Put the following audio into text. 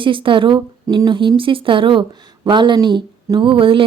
ద్వేషిస్తారో, నిన్ను హింసిస్తారో వాళ్ళని నువ్వు వదిలే.